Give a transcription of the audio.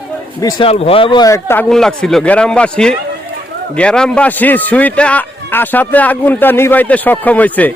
বিশাল ভয়াবহ একটা আগুন লাগছিল। গ্রামবাসী সুইটা আসাতে আগুনটা নিভাইতে সক্ষম হয়েছে।